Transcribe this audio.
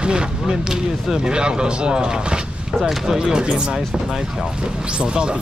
面对夜市门口的话，在最右边那一条，走到底。